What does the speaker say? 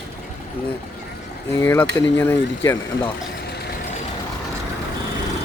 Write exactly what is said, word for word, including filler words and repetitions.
നീളത്തിനിങ്ങനെ ഇരിക്കുകയാണ് കണ്ടോ.